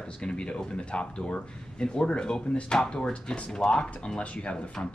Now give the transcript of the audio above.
Is going to be to open the top door. In order to open this top door, it's locked unless you have the front